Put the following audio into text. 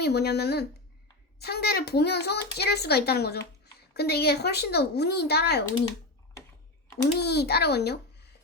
뭐냐면은 상대를 보면서 찌를 수가 있다는 거죠. 근데 이게 훨씬 더 운이 따라요. 운이 따르거든요.